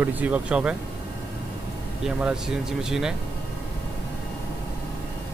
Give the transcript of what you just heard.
छोटी सी वर्कशॉप है। ये हमारा CNC machine है।